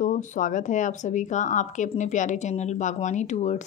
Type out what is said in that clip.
तो स्वागत है आप सभी का आपके अपने प्यारे चैनल बागवानी टूवर्ड्स।